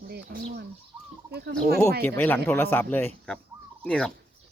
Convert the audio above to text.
เลขคำนวณคือคำนวณ โอ้เก็บไว้หลังโทรศัพท์เลย ครับ นี่ครับ